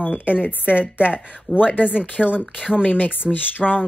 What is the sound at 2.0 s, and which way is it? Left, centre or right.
Speech, left.